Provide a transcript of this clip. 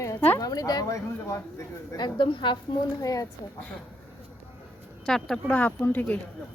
হ্যাঁ? মামনি দেখ, একদম হাফ মুন হয়ে আছে। চারটা পুরো হাফ মুন ঠিকই।